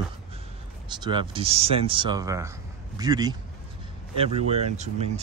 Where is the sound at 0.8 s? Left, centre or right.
Centre.